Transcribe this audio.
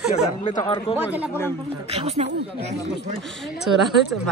ले त अर्को पो ल्याउने। छोराले चाहिँ।